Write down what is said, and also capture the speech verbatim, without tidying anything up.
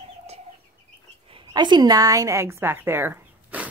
I see nine eggs back there.